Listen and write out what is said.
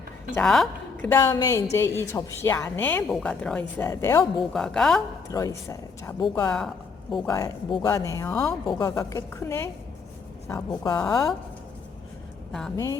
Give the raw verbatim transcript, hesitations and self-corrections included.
자, 그 다음에 이제 이 접시 안에 뭐가 들어 있어야 돼요? 모과가 들어 있어요. 자, 모과, 모과, 모과네요. 모과가 꽤 크네. 자, 모과. 그 다음에.